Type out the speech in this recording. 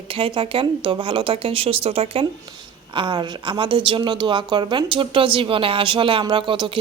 অপেক্ষায় থাকেন। তো ভালো থাকেন, সুস্থ থাকেন, আর আমাদের জন্য দোয়া করবেন। ছোট্ট জীবনে আসলে আমরা কত।